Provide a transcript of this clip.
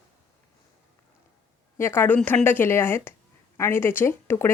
या काढून थंड केले आहेत आणि त्याचे तुकडे.